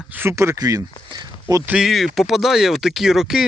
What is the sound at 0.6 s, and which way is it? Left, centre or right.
Speech, right.